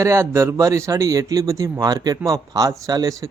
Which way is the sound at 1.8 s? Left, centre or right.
Right.